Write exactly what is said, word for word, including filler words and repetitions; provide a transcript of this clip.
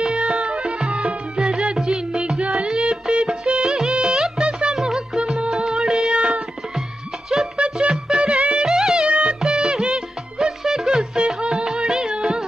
ज़रा जिन्नी गल पिच्छे तुसां मुख मोड़िया, चुप चुप रहणिया ते गुस्से गुस्से होणिया।